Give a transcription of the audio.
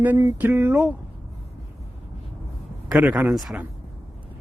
있는 길로 걸어가는 사람.